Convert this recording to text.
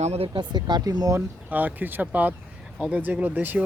আমাদের কাছে কাটিমন, খিরসাপাত, আমাদের যেগুলো দেশীয়।